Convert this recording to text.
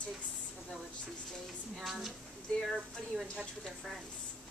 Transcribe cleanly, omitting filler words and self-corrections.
Takes a village these days, and they're putting you in touch with their friends.